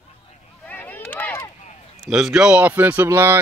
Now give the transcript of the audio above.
Let's go, offensive line.